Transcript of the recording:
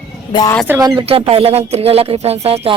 ಬ್ಯಾಸ್ರ ಬಂದ್ಬಿಟ್ರೆ ಪೈಲದಂಗೆ ತಿರ್ಗಾಡ್ಲಕ್ರಿ ಫ್ರೆಂಡ್ಸ್.